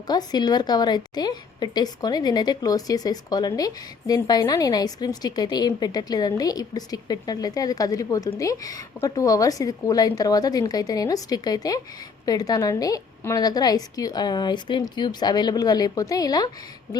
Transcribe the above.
ఒక silver cover అయితే పెట్టేసుకొని దీన్ని అయితే క్లోజ్ చేసేసుకోవాలండి. దీనిపైన నేను ice cream stick అయితే ఏం పెట్టట్లేదండి. ఇప్పుడు స్టిక్ పెట్టినట్లయితే అది కదిలిపోతుంది. ఒక 2 అవర్స్ ఇది కూల్ అయిన తర్వాత దీనికైతే నేను స్టిక్ అయితే పెడతానండి. మన దగ్గర ice cream cubes అవైలబుల్గా లేకపోతే ఇలా.